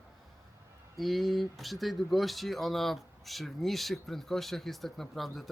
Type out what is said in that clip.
I przy tej długości ona przy niższych prędkościach jest tak naprawdę